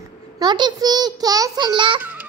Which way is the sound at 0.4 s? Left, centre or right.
Right.